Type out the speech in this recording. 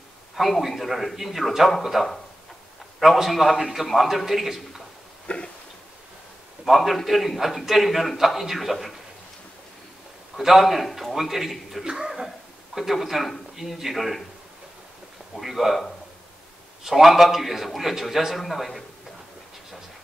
한국인들을 인질로 잡을 거다라고 생각하면 이렇게 마음대로 때리겠습니까? 마음대로 때리면, 하여튼 때리면 딱 인질로 잡힐 거예요. 그 다음에는 두 번 때리기 힘들어요. 그때부터는 인질을 우리가 송환받기 위해서 우리가 저자세로 나가야 될 겁니다. 저자세로.